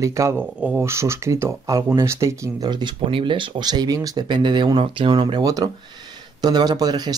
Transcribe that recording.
Aplicado o suscrito a algún staking de los disponibles o savings, depende de uno, tiene un nombre u otro, donde vas a poder